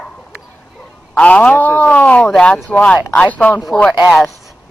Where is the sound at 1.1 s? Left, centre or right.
Centre.